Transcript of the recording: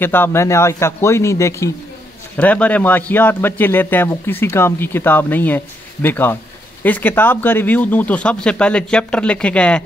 किताब मैंने आज तक कोई नहीं देखी। रहबर माशियात बच्चे लेते हैं, वो किसी काम की किताब नहीं है, बेकार। इस किताब का रिव्यू दूँ तो सबसे पहले चैप्टर लिखे गए हैं।